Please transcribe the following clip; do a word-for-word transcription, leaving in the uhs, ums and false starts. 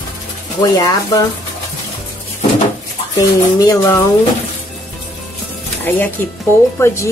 Goiaba. Tem melão. Aí aqui, polpa de